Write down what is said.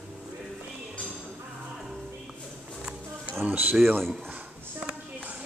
On the ceiling.